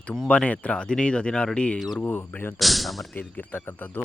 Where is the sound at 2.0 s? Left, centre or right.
Left.